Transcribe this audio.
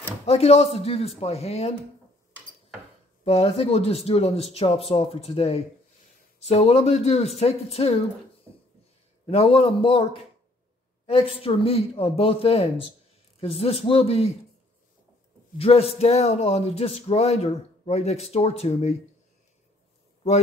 I could also do this by hand, but I think we'll just do it on this Chopsaw for today. So what I'm going to do is take the tube, and I want to mark extra meat on both ends, because this will be dressed down on the disc grinder right next door to me. Right.